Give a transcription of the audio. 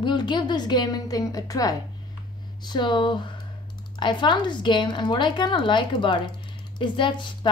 We'll give this gaming thing a try. So I found this game, and what I kind of like about it is that